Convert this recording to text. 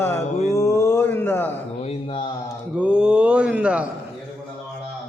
Govinda Govinda Govinda. Edukondalavada.